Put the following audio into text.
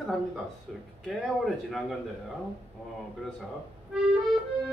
합니다. 꽤 오래 지난 건데요. 그래서.